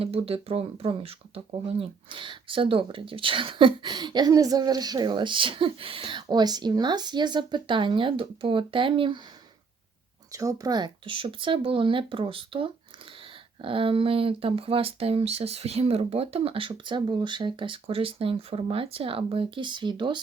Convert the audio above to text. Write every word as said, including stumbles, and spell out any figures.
Не буде проміжку такого, ні. Все добре, дівчата. Я не завершила ще. Ось, і в нас є запитання по темі цього проекту, щоб це було не просто ми там хвастаємося своїми роботами, а щоб це було ще якась корисна інформація або якийсь свій досвід.